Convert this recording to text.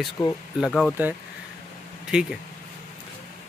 इसको लगा होता है, ठीक है।